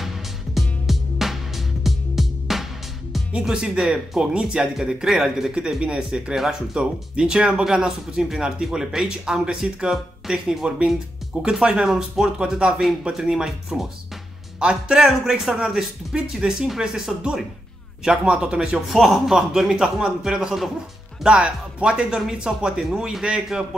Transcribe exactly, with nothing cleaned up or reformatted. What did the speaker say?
Inclusiv de cogniție, adică de creier, adică de cât de bine este creierașul tău. Din ce mi-am băgat nasul puțin prin articole pe aici, am găsit că, tehnic vorbind, cu cât faci mai mult sport, cu atât vei îmbătrâni mai frumos. A treia lucru extraordinar de stupid și de simplu este să dormi. Și acum toată lumea zice, am dormit acum în perioada asta de... Da, poate ai dormit sau poate nu, ideea e că